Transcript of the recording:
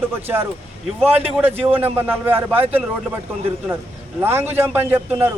వచ్చారు. ఇవాళ కూడా జీవో నెంబర్ 46 బాధితులు రోడ్లు పట్టుకొని తిరుగుతున్నారు. లాంగ్ జంప్ అని చెప్తున్నారు.